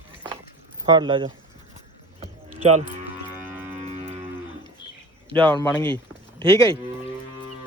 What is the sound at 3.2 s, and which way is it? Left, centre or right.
Music, centre.